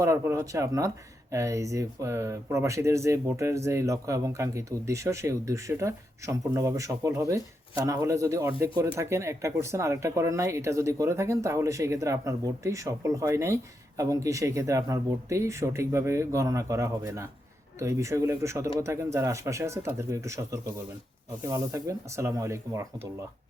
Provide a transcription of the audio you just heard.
করার পরে হচ্ছে আপনার এই যে প্রবাসীদের যে ভোটের যে লক্ষ্য এবং কাঙ্ক্ষিত উদ্দেশ্য, সেই উদ্দেশ্যটা সম্পূর্ণভাবে সফল হবে। তা না হলে যদি অর্ধেক করে থাকেন, একটা করছেন আরেকটা করেন নাই, এটা যদি করে থাকেন তাহলে সেই ক্ষেত্রে আপনার ভোটটি সফল হয় নাই এবং কি সেই ক্ষেত্রে আপনার ভোটটি সঠিকভাবে গণনা করা হবে না। তো এই বিষয়গুলো একটু সতর্ক থাকেন, যারা আশপাশে আছে তাদেরকে একটু সতর্ক করবেন। ওকে, ভালো থাকবেন। আসসালামু আলাইকুম রহমতুল্লাহ।